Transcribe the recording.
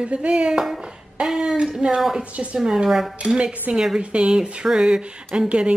Over there. And now it's just a matter of mixing everything through and getting